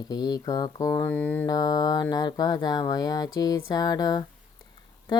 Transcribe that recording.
एक कोंड नरका जावयाची चाड.